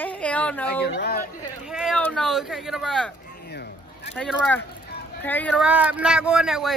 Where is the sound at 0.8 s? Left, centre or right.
Left.